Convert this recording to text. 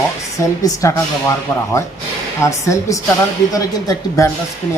Self starter ব্যবহার করা হয়। আর সেলফ স্টার্টার ভিতরে কিন্তু একটি ব্যান্ডাস।